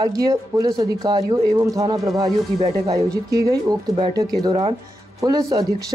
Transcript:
Police अधिकारियों एवं थाना प्रभारियों की बैठक आयोजित की गई। उक्त बैठक के दौरान पुलिस अधीक्षक।